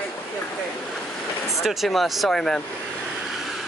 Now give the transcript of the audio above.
Still too much. Sorry, man.